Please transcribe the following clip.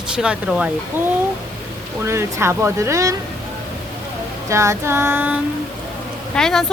치가 들어와 있고, 오늘 잡어들은 짜잔, 자연산.